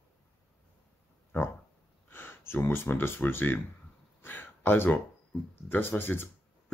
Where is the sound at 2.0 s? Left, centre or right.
Left.